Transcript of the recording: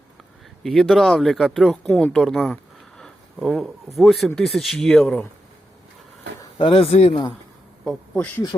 Гідравліка трьохконтурна, 8 тисяч євро. Резина почти що.